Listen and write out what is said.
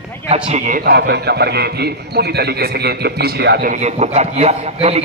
अच्छी गेंद और एक नंबर गेंद थी, पूरी तरीके से गेंद के पीछे आते हुए गेंद को कट किया। गली।